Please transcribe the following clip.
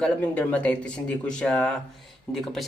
Alam yung dermatitis, hindi ko pa.